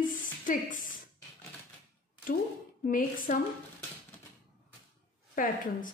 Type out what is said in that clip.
Sticks to make some patterns.